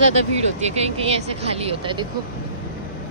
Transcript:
ज़्यादा भीड़ होती है, कहीं कहीं ऐसे खाली होता है। देखो।